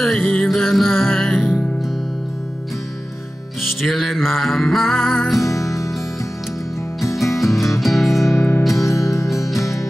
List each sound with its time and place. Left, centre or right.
0.0 s music: centre
3.8 s music: centre
5.4 s music: left
7.3 s music: centre
8.3 s music: left